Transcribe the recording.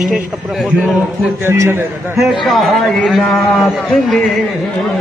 Stage का पूरा photo जो कुछ है कायनात में।